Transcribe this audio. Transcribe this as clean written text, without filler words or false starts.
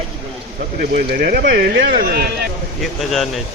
છત્રી બોલી લે લે ભાઈ, લે. 1000.